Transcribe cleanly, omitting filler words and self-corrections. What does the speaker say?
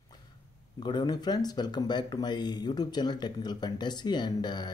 Good evening friends, welcome back to my YouTube channel Technical Fantasy, and